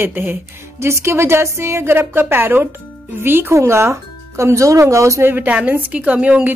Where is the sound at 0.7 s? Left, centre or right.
Right.